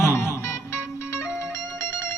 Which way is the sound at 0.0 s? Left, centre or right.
Left.